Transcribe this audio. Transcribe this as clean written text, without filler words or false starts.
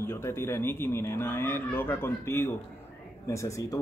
Yo te tiré, Nicky, mi nena es loca contigo. Necesito